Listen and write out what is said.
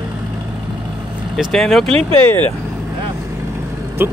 Esse tênis eu que limpei ele. Tudo.